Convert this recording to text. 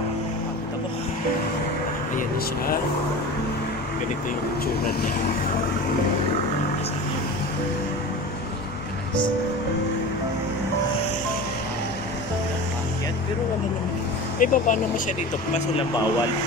Pagod ako. Ayan na siya. Ganito yung itsura niya. Nasaan yun? Ayan, guys. Akyat, pero wala naman. May baba naman siya dito, kaso lang bawal.